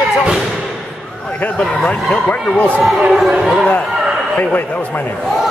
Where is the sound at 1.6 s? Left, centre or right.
Left.